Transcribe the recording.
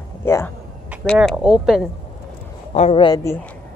Yeah, they're open already.